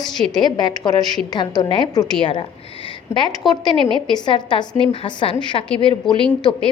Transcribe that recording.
জিতে ব্যাট করার সিদ্ধান্ত নেয় প্রোটিয়ারা। ব্যাট করতে নেমে পেসার তাসনিম হাসান সাকিবের বোলিং তোপে